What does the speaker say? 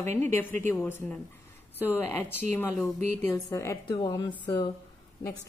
అవన్నీ డెట్రిటివోర్స్ అన్నాను. సో చీమలు, beetles, earth worms, next.